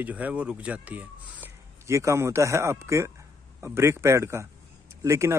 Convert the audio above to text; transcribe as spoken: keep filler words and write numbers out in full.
जो है वो रुक जाती है। ये काम होता है आपके ब्रेक पैड का। लेकिन।